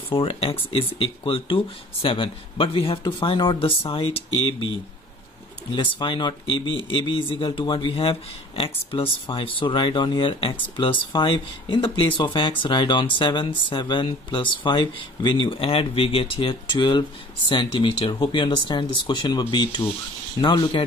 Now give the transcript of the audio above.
4x is equal to 7. But we have to find out the side AB. Let's find out AB. AB is equal to what we have, x plus 5. So write on here x plus 5. In the place of x, write on 7. 7 plus 5. When you add, we get here 12 centimeter. Hope you understand this question number B2. Now look at